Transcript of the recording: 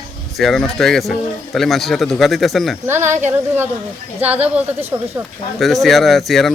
চেহারা নষ্ট হয়ে গেছে, তাহলে মানুষের সাথে ধোকা দিতেছেন না? না না, কেন ধোকা দেবো? যা যা বলতে সবই সত্য। তাহলে চেহারা চেহারা।